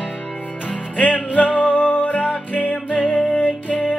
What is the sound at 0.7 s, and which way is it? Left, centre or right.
Music, left.